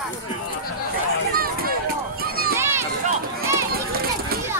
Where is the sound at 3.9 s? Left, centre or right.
Right.